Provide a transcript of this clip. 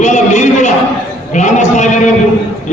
ఇవాళ మీరు కూడా గ్రామ స్థాయిలో.